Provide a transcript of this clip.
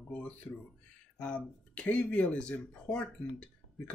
Go through. KVL is important.